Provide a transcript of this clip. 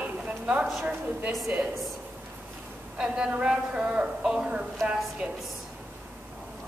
And I'm not sure who this is. And then around her are all her baskets.